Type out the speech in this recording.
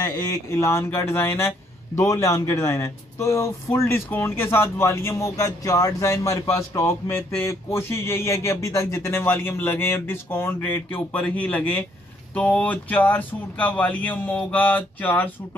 एक इलान का डिज़ाइन है, दो लान के डिज़ाइन है। तो फुल डिस्काउंट के साथ वॉल्यूम होगा। चार डिज़ाइन हमारे पास स्टॉक में थे। कोशिश यही है कि अभी तक जितने वॉल्यूम लगे डिस्काउंट रेट के ऊपर ही लगे। तो चार सूट का वॉल्यूम होगा, चार सूटों।